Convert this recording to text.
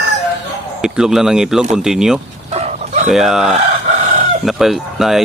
Itlog lang ng itlog, continue. Kaya.